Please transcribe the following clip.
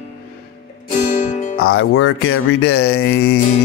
I work every day.